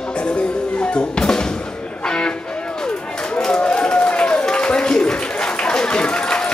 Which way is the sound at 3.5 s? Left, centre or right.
Left.